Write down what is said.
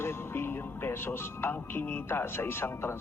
Billion pesos ang kinita sa isang